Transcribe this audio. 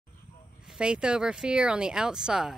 Faith over fear on the outside.